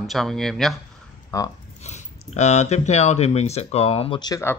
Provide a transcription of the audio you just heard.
800 anh em nhé. Đó. Tiếp theo thì mình sẽ có một chiếc.